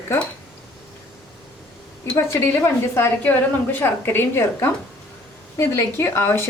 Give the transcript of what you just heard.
ഈ പച്ചടിയിൽ പഞ്ചസാരയ്ക്ക് പകരം നമുക്ക് ശർക്കരയും ചേർക്കാം. ഇനി ഇതിലേക്ക് ആവശ്യത്തിന്